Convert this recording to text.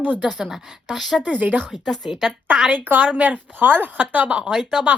বুঝতেছে না তার সাথে যেটা হইতাছে এটা তারই কর্মের ফল হয়তো বা।